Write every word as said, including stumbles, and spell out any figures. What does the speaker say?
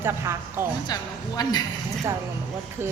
จะพักก่อน เนื่องจากเราอ้วน เนื่องจากเราอ้วนขึ้น